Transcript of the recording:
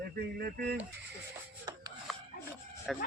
লেপিং।